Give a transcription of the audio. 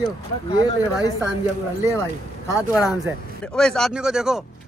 ये ले भाई सांदिया पूरा ले भाई, खा तू आराम से। ओए इस आदमी को देखो।